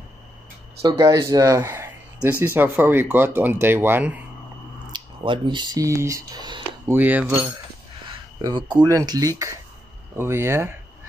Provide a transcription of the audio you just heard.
So guys, this is how far we got on day one. What we see is we have a coolant leak over here.